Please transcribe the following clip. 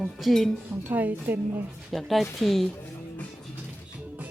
ของจีนของไทยเต็มเลย อยากได้ที